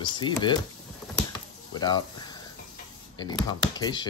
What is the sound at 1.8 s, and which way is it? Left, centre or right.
Speech, centre.